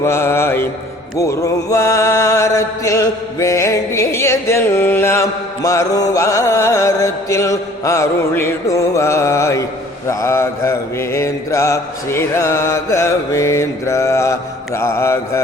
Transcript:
குருவாரத்தில் வேண்டியதெல்லாம் மறுவாரத்தில் அருளிடுவாய். ராகவேந்திரா ஸ்ரீ ராகவேந்திரா.